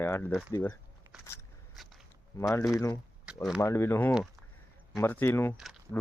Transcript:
8-10 દિવસ. માંડવીનું, ઓલું માંડવીનું હું મરચીનું.